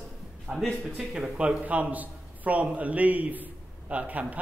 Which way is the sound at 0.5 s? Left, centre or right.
Centre.